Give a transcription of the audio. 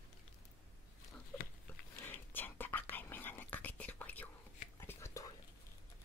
ちゃんと赤いメガネかけてるわよ。ありがとうよ。